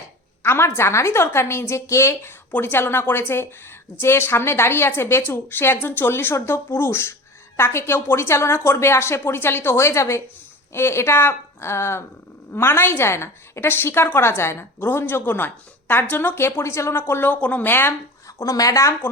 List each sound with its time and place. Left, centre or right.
0.4 s a woman's voice: left
18.3 s a woman's voice: left